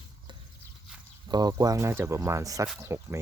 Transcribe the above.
ก็กว้างน่าจะประมาณสัก 6 เม